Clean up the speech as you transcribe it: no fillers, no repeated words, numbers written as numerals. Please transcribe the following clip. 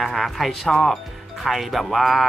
นะฮะใครชอบใครแบบว่า